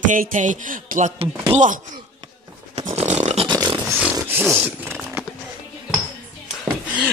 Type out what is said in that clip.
Tay Tay, blah, blah.